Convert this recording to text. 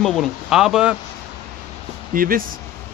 Wohnung. Aber ihr wisst,